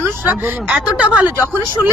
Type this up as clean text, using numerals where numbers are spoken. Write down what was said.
মানুষরা এতটা ভালো, যখনই শুনলে।